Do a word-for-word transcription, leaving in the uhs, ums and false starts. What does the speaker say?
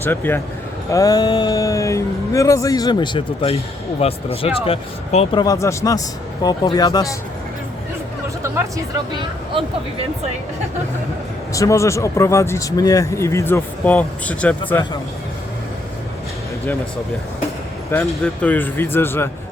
Przyczepie. Ej, rozejrzymy się tutaj u Was troszeczkę. Pooprowadzasz nas? Poopowiadasz? Już, już może to Marcin zrobi, on powie więcej. Czy możesz oprowadzić mnie i widzów po przyczepce? Jedziemy sobie tędy, to już widzę, że